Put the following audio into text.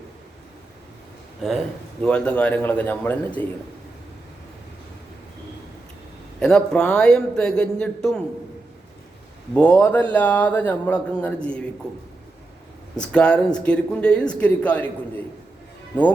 ഇതുപോലത്തെ കാര്യങ്ങളൊക്കെ നമ്മൾ തന്നെ ചെയ്യണം. എന്നാൽ പ്രായം തികഞ്ഞിട്ടും ബോധമില്ലാതെ നമ്മളൊക്കെ ഇങ്ങനെ ജീവിക്കും. നിസ്കാരം നിസ്കരിക്കും ചെയ്യും, നിസ്കരിക്കാതിരിക്കും ചെയ്യും.